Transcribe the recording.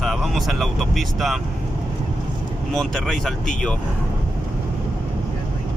Vamos en la autopista Monterrey-Saltillo.